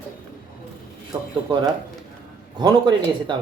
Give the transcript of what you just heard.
শক্ত করা, ঘন করে নিয়েছি তাল।